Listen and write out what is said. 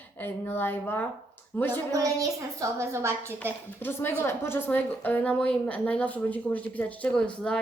Na live'a. Możecie To w ogóle nie sensowe, zobaczcie te. Na moim najnowszym odcinku możecie pisać, czego jest live.